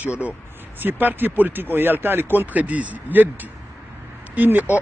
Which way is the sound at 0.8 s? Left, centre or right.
Right.